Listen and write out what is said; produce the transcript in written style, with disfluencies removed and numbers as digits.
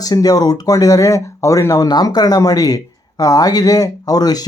ಶಿಂದೆ ಅವರು ಉಟ್ಕೊಂಡಿದ್ದಾರೆ. ಅವ್ರಿಗೆ ನಾವು ನಾಮಕರಣ ಮಾಡಿ ಆಗಿದೆ. ಅವರು.